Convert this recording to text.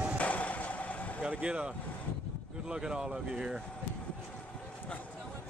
Got to get a good look at all of you here.